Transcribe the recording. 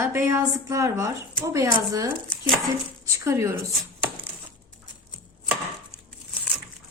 Beyazlıklar var. O beyazlığı kesip çıkarıyoruz.